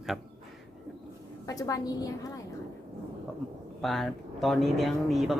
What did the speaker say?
ครับ ปัจจุบันนี้เลี้ยงเท่าไหร่แล้วคะ ปลาตอนนี้เลี้ยงมีประ